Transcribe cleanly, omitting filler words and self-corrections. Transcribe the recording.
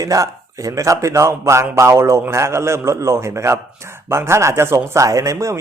นะเห็นไหมครับพี่น้องบางเบาลงนะฮะก็เริ่มลดลงเห็นไหมครับ บางท่านอาจจะสงสัยในเมื่อ